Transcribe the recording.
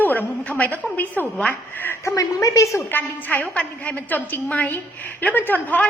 สูจน์อะมึงทำไมต้องพิสูจน์วะทำไมมึงไม่พิสูจน์การบินไทยว่าการบินไทยมันจนจริงไหมแล้วมันจนเพราะ